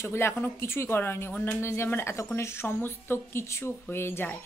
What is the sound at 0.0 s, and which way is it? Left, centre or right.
A woman's voice, left.